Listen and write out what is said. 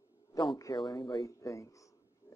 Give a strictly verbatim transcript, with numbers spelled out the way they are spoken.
Don't care what anybody thinks.